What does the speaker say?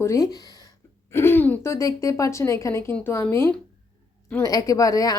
করি। তো দেখতে পাচ্ছেন এখানে কিন্তু আমি একেবারে।